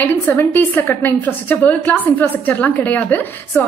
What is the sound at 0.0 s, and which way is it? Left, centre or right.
A woman's voice, left.